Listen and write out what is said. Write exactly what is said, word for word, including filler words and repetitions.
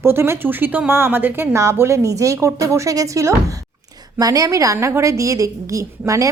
প্রথমে চুষি তো মা আমাদেরকে না বলে নিজেই করতে বসে গেছিলো। মানে আমি রান্নাঘরে দিয়ে দেখি, মানে।